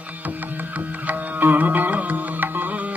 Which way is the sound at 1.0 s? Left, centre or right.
Right.